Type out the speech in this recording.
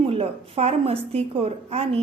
मुलं फार मस्तीखोर आणि.